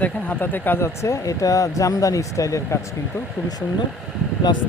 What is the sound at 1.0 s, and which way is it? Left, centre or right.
Speech, left.